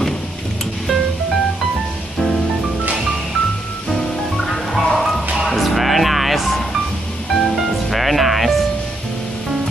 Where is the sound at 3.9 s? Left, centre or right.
Centre.